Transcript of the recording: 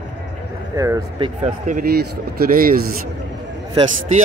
There's big festivities. Today is Festia.